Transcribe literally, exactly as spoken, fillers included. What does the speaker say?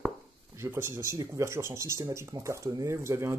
Je précise aussi, les couvertures sont systématiquement cartonnées. Vous avez un